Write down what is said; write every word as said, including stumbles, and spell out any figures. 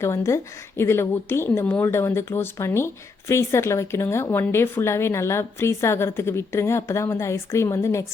வந்து இதில் ஊற்றி இந்த மோல்டை வந்து க்ளோஸ் பண்ணி ஃப்ரீசரில் வைக்கணுங்க. ஒன் டே ஃபுல்லாகவே நல்லா ஃப்ரீஸ் ஆகிறதுக்கு விட்டுருங்க. அப்போ தான் வந்து ஐஸ்கிரீம் வந்து நெக்ஸ்ட்.